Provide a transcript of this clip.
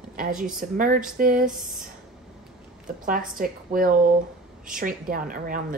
As you submerge this, the plastic will shrink down around the